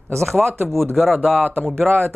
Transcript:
Захватывают города, там убирают.